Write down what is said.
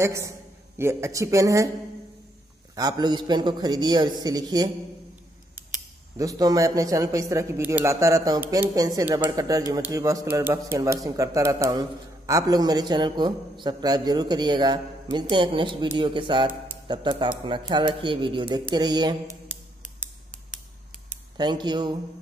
ये अच्छी पेन है, आप लोग इस पेन को खरीदिए और इससे लिखिए। दोस्तों मैं अपने चैनल पर इस तरह की वीडियो लाता रहता हूँ, pen, pencil, rubber cutter, geometry box, colour box की अनबॉक्सिंग करता रहता हूँ। आप लोग मेरे चैनल को सब्सक्राइब जरूर करिएगा। मिलते हैं एक नेक्स्ट वीडियो के साथ, तब तक आप अपना ख्याल रखिए, वीडियो देखते रहिए। Thank you.